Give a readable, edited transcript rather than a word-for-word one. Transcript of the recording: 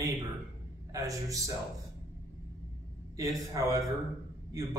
Neighbor as yourself. If, however, you